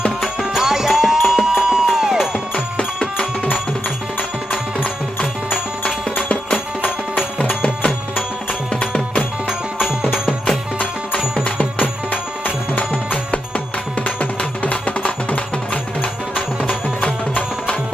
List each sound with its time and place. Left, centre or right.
0.5 s music: centre
2.7 s music: left
6.1 s music: left
8.7 s music: left
9.5 s music: centre
11.4 s music: left